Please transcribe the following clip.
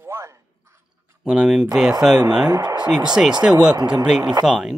When I'm in VFO mode. So you can see it's still working completely fine.